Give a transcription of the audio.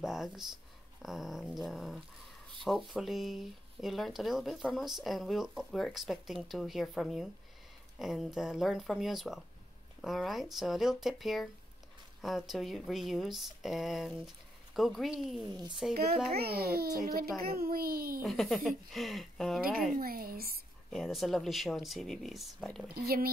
Bags, and hopefully you learned a little bit from us, and we're expecting to hear from you and learn from you as well. All right, so a little tip here, how to reuse and go green, save the planet, save the planet. Green ways. All right. The green ways. Yeah, that's a lovely show on CBeebies, by the way. Yummy.